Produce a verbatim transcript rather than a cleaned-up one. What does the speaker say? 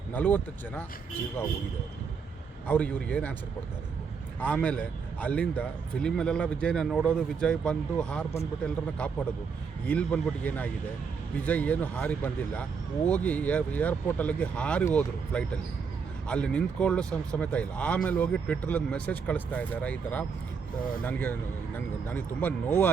ನಲವತ್ತು ಜನ ಜೀವ ಹೋಗಿದೆ ಅವ್ರದ್ದು. ಅವರು ಇವ್ರಿಗೆ ಏನು ಆನ್ಸರ್ ಕೊಡ್ತಾರೆ? ಆಮೇಲೆ ಅಲ್ಲಿಂದ ಫಿಲಿಮಲ್ಲೆಲ್ಲ ವಿಜಯ್ನ ನೋಡೋದು, ವಿಜಯ್ ಬಂದು ಹಾರಿ ಬಂದ್ಬಿಟ್ಟು ಎಲ್ಲರನ್ನ ಕಾಪಾಡೋದು. ಇಲ್ಲಿ ಬಂದ್ಬಿಟ್ಟು ಏನಾಗಿದೆ? ವಿಜಯ್ ಏನು ಹಾರಿ ಬಂದಿಲ್ಲ, ಹೋಗಿ ಏರ್ ಏರ್ಪೋರ್ಟಲ್ಲಿ ಹಾರಿ ಹೋದರು ಫ್ಲೈಟಲ್ಲಿ. ಅಲ್ಲಿ ನಿಂತ್ಕೊಳ್ಳೋ ಸಮ್ ಸಮೇತ ಇಲ್ಲ. ಆಮೇಲೆ ಹೋಗಿ ಟ್ವಿಟ್ರಲ್ಲಿ ಒಂದು ಮೆಸೇಜ್ ಕಳಿಸ್ತಾ ಇದ್ದಾರೆ, ಈ ಥರ ನನಗೆ ನನಗೆ ನನಗೆ ತುಂಬ ನೋವಾಗಿದೆ.